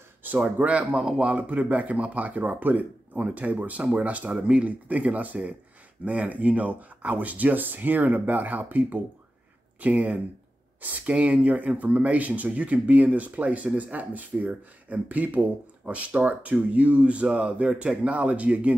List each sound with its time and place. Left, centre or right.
0.2 s speech: right
1.0 s speech: centre
1.3 s speech: right